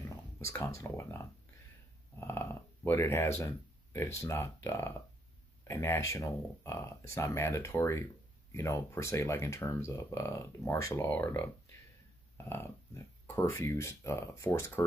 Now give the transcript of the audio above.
Wisconsin or whatnot. But it hasn't, it's not a national, it's not mandatory, per se, like in terms of the martial law or the curfews, forced curfews.